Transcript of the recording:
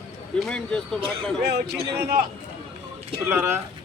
Remind చేస్తూ మాట్లాడారు. మిత్రులారా.